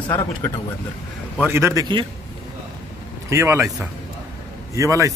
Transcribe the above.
सारा कुछ कटा हुआ है अंदर। और इधर देखिए ये वाला हिस्सा,